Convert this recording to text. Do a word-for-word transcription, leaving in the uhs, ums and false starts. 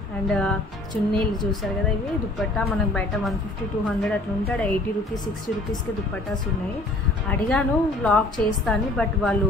And చున్నీలు చూసారు కదా, ఇవి దుప్పట్టా మనకు బయట one fifty two hundred అట్లా ఉంటే eighty rupees sixty రూపీస్కి దుప్పట్టాస్ ఉన్నాయి. అడిగాను వ్లాగ్ చేస్తాను, బట్ వాళ్ళు.